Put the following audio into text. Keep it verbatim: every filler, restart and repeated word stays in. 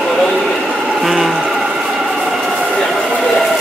हम्म।